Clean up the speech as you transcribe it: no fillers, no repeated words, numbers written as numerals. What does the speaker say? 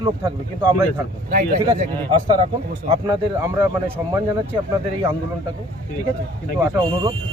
লোক থাকবে, কিন্তু আমরাই থাকবো, ঠিক আছে? আস্থা রাখুন। আপনাদের আমরা মানে সম্মান জানাচ্ছি আপনাদের এই আন্দোলনটাকে, ঠিক আছে? কিন্তু একটা অনুরোধ।